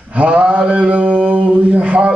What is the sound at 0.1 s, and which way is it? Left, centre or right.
Mantra, right.